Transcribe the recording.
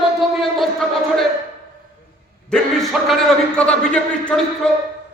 মধ্য দিয়ে 10টা বছরে দিল্লির সরকারের অভিজ্ঞতা, বিজেপির চরিত্র।